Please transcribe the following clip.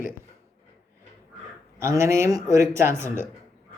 അങ്ങനെയും ഒരു ചാൻസ് ഉണ്ട്.